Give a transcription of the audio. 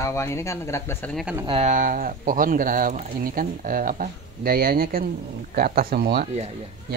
Awal ini kan gerak dasarnya kan pohon gerak ini kan apa gayanya kan ke atas semua. Iya.